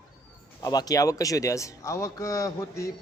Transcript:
बाकी आवक कशी होती आज? आवक होती.